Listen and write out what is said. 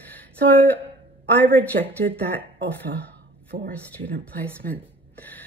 So I rejected that offer for a student placement.